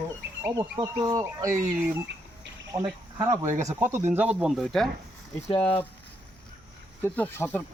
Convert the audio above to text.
অবস্থা তো এই অনেক খারাপ হয়ে গেছে। কতদিন যাবত বন্ধ এটা? এটা তো 17।